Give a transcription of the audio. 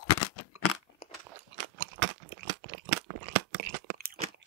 (no speech)